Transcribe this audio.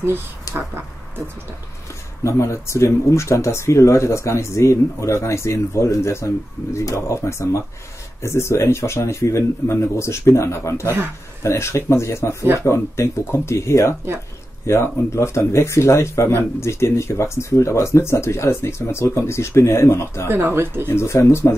Nicht tragbar, der Zustand. Nochmal zu dem Umstand, dass viele Leute das gar nicht sehen oder gar nicht sehen wollen, selbst wenn man sie darauf aufmerksam macht. Es ist so ähnlich wahrscheinlich, wie wenn man eine große Spinne an der Wand hat. Ja. Dann erschreckt man sich erstmal furchtbar und denkt, wo kommt die her? Ja. Ja, und läuft dann weg vielleicht, weil man sich dem nicht gewachsen fühlt. Aber es nützt natürlich alles nichts. Wenn man zurückkommt, ist die Spinne ja immer noch da. Genau, richtig. Insofern muss man